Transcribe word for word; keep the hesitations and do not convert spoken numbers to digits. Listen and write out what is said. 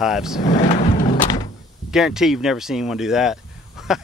Hives. Guarantee you've never seen one do that.